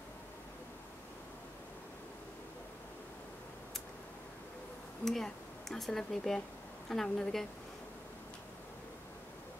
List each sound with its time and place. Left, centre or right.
5.0 s a woman's voice: centre